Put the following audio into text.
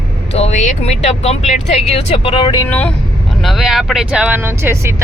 તો હવે એક મીટઅપ કમ્પ્લીટ થઈ ગયું છે પરવડીનું અને હવે આપણે જવાનું છે.